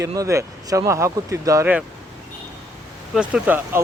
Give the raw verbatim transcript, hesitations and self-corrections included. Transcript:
ಎನ್ನದೆ ಶ್ರಮ ಹಾಕುತ್ತಿದ್ದಾರೆ. ಪ್ರಸ್ತುತ.